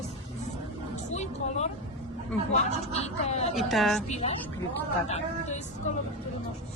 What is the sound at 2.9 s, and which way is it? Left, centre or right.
Speech, centre.